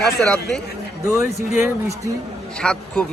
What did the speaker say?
খাচ্ছেন আপনি? দই, চিড়ে, মিষ্টি। স্বাদ খুব।